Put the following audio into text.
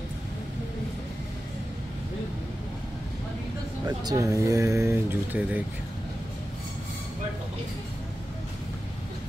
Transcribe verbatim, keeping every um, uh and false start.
अच्छे हैं ये जूते देख।